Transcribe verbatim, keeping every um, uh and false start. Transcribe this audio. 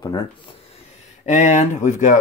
Opener. And we've got